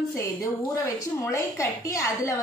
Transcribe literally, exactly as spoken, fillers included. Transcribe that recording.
செய்து ஊற வச்சு முளை கட்டி அதில்.